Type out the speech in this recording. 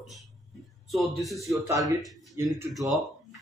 So this is your target. You need to draw.